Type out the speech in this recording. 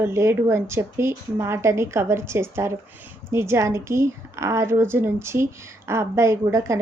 లేడు అని చెప్పి మాటని కవర్ చేస్తారు. నిజానికి ఆ రోజు నుంచి ఆ అబ్బాయి కూడా.